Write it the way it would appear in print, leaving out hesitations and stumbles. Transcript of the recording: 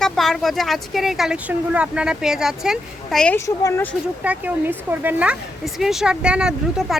পার গজে আজকের এই কালেকশনগুলো আপনারা পেয়ে যাচ্ছেন। তাই এই সুবর্ণ সুযোগটা কেউ মিস করবেন না। স্ক্রিনশট দেন আর দ্রুত।